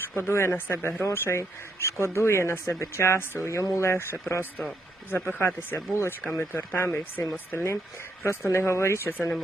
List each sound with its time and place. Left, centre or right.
0.2 s speech: left
3.9 s speech: left